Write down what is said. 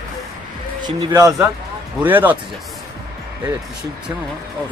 Şimdi birazdan buraya da atacağız. Evet, işe gideceğim ama olsun.